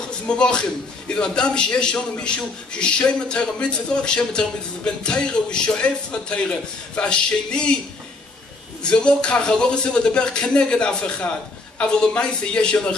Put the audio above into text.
מלכים. אם אדם שיש לנו מישהו ששומר תורה ומצוות, לא רק שומר תורה ומצוות, בן תורה, הוא שואף לתורה, והשני זה לא ככה, לא רוצה לדבר כנגד אף אחד, אבל למעשה יש לנו.